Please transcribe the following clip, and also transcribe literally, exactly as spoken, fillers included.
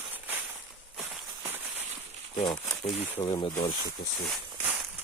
Так, поїхали ми далі косити.